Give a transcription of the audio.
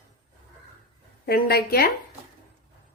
വെണ്ടയ്ക്ക.